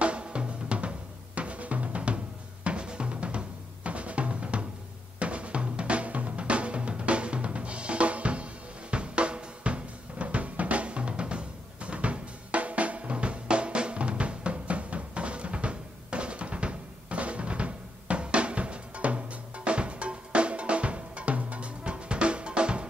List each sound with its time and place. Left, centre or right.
0.0 s drum: right